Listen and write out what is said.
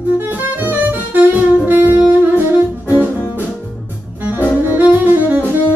(no speech)